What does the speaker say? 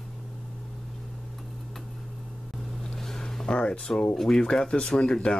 Alright, so we've got this rendered down.